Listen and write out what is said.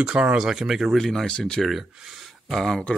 Cars, I can make a really nice interior. I've got